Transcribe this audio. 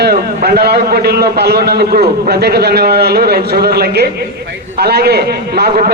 బండలాగు పోటీల్లో పాల్గొన్నందుకు ప్రత్యేక ధన్యవాదాలు రైతు సోదరులకి. అలాగే మాకు.